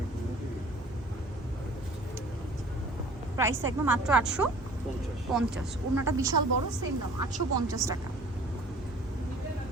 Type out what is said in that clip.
Price থাকবে মাত্র 850। ওড়নাটা বিশাল বড়, সেম দাম 850 টাকা।